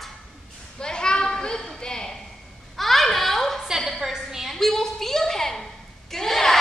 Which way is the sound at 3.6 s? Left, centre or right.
Centre.